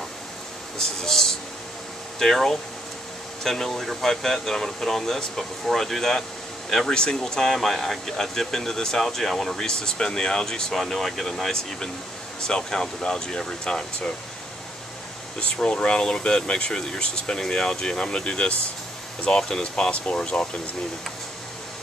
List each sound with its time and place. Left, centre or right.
0.7 s speech: centre
6.9 s speech: centre
15.3 s speech: centre
19.7 s speech: left